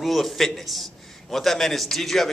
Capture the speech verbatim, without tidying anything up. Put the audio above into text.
Rule of fitness. And what that meant is, did you have a